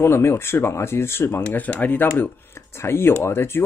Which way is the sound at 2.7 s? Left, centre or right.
Left.